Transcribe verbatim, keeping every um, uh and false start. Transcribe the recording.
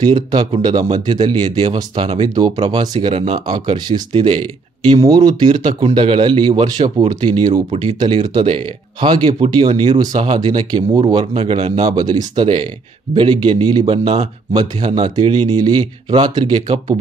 ತೀರ್ಥಕುಂಡದ ಮಧ್ಯದಲ್ಲಿಯೇ ದೇವಸ್ಥಾನವಿದ್ದು ಪ್ರವಾಸಿಗರನ್ನ ಆಕರ್ಷಿಸುತ್ತಿದೆ. ಈ ಮೂರು ತೀರ್ಥಕುಂಡಗಳಲ್ಲಿ ವರ್ಷ ಪೂರ್ತಿ ನೀರು ಪುಟಿಯುತ್ತಲೇ ಇರ್ತದೆ. ಹಾಗೆ ಪುಟಿಯುವ ನೀರು ಸಹ ದಿನಕ್ಕೆ ಮೂರು ವರ್ಣಗಳನ್ನ ಬದಲಿಸುತ್ತದೆ. ಬೆಳಿಗ್ಗೆ ನೀಲಿ ಬಣ್ಣ, ಮಧ್ಯಾಹ್ನ ತಿಳಿ ನೀಲಿ, ರಾತ್ರಿಗೆ ಕಪ್ಪು.